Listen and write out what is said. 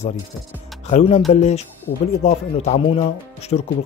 ظريفة. خلونا نبلش، وبالإضافة إنه تعمونا واشتركوا.